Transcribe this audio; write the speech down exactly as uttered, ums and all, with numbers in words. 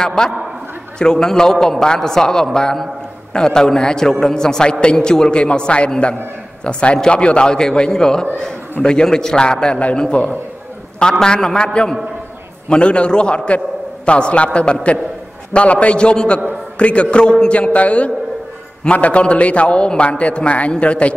បាត់ជ្រូកហ្នឹង លោកក៏មិនបាន ប្រសក់ក៏មិនបាន ហ្នឹងទៅណាជ្រូកហ្នឹង? សង្ស័យទិញជួលគេមកសែន មិនដឹងសែនជាប់យកទៅឲ្យគេវិញ ព្រោះមនុស្សយើងដូចឆ្លាតដែរឥឡូវហ្នឹង ព្រោះអត់បានមួយម៉ាត់យំ មនុស្សនៅរស់អត់គិត តស្លាប់ទៅបានគិត។ ដល់ទៅពេលយំក៏គ្រីកគ្រូកអញ្ចឹងទៅ មត្តកុនតលីថា អូ មិនបានទេ អាត្មាអញត្រូវតែ